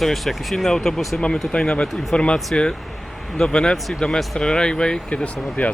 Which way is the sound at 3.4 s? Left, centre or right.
Centre.